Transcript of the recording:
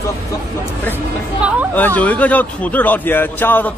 走走走，快点。有一个叫土豆老铁加。